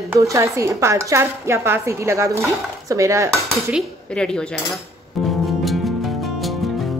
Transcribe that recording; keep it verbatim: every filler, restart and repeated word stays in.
दो चार सी पाँच चार या पाँच सीटी लगा दूंगी, सो मेरा खिचड़ी रेडी हो जाएगा।